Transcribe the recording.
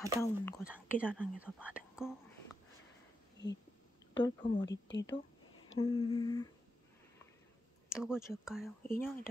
받아온 거 장기자랑에서 받은 거. 이 돌프 머리띠도 누구 줄까요? 인형이.